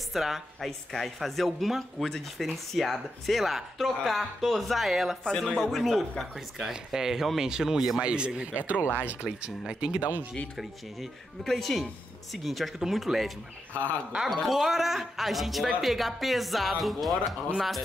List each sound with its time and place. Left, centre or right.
0.1 s a woman's voice: centre
6.6 s speech: centre
8.0 s speech: centre
10.6 s a woman's voice: centre
14.3 s a woman's voice: centre